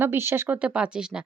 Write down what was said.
বিশ্বাস করতে পারছিস না?